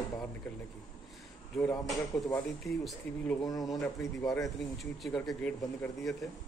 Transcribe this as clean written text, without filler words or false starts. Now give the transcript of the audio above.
बाहर निकलने की। जो रामनगर कोतवाली थी उसकी भी लोगों ने, उन्होंने अपनी दीवारें इतनी ऊंची ऊंची करके गेट बंद कर दिए थे।